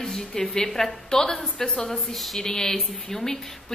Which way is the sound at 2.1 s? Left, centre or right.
Centre.